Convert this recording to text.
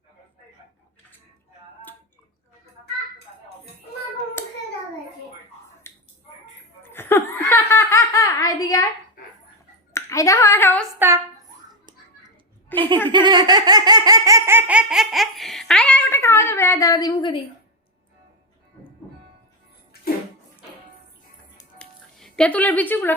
আয় দিকে আয়। আয় দেখো আর অবস্থা। আয় আয়, ওটা খাওয়া যাবে, আয় দাঁড়া দি মুখে দি। তেঁতুলের বিচিগুলো।